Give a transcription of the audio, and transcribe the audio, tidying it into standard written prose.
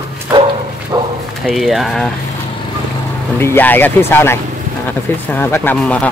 Thì mình đi dài ra phía sau này, phía sau bác Năm.